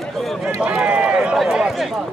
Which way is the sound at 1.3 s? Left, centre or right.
Centre.